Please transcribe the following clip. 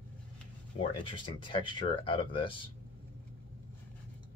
More interesting texture out of this.